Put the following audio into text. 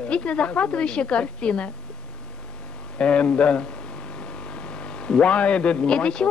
Действительно захватывающая картина. И для чего